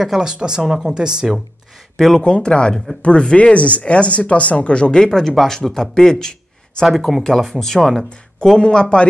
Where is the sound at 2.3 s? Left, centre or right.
Left.